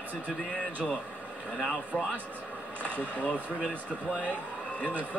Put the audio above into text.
It to D'Angelo. And now Frost. Just below 3 minutes to play in the third.